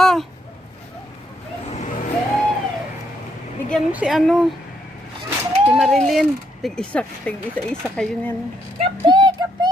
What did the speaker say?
Ah. Bigyan mo si ano, si Marilyn. Tig-isa, tig-isa-isa kayo niyan. Kape, kape.